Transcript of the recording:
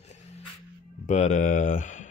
But